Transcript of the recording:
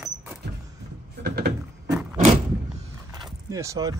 Near side.